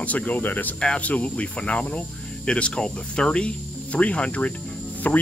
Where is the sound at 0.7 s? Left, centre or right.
Left.